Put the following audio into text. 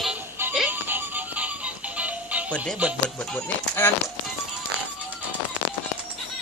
เอ๊ะ เปิดเด้เบิดเบิดเบิดเบิดนี่อันนั้น